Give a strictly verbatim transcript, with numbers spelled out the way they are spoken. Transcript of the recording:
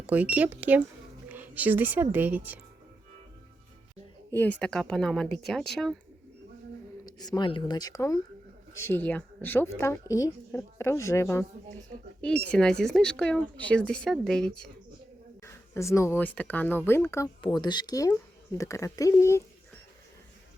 Такої кепки шістдесят дев'ять. І ось така панама дитяча з малюночком. Ще є жовта і рожева. І ціна зі знижкою шістдесят дев'ять. Знову ось така новинка, подушки декоративні.